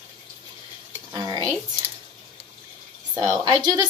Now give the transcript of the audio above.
All right. So I do the